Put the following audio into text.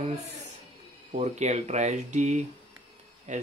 4K Ultra HD.